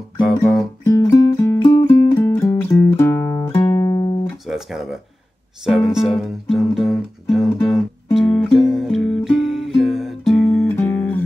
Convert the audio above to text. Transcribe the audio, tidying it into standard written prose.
Ba, bum. So that's kind of a 7 7 dum dum dum dum do da do dee da do do.